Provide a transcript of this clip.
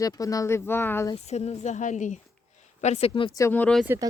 Вже поналивалися, ну взагалі. Персик ми в цьому році так.